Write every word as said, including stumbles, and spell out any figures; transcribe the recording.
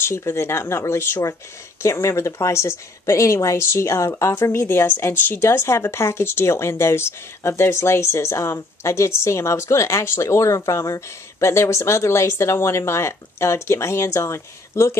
cheaper than that. I'm not really sure. Can't remember the prices. But anyway, she uh, offered me this, and she does have a package deal in those of those laces. Um, I did see them. I was gonna actually order them from her, but there was some other lace that I wanted my uh, to get my hands on. Look